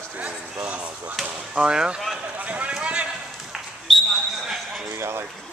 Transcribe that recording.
And brother-in-law's restaurant. Oh yeah? And we got like.